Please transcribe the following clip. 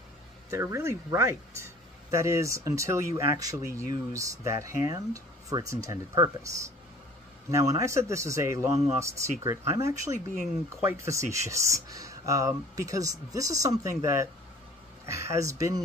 They're really right. That is, until you actually use that hand for its intended purpose. Now, when I said this is a long-lost secret, I'm actually being quite facetious, because this is something that has been